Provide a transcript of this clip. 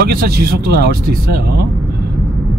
여기서 지속도가 나올 수도 있어요.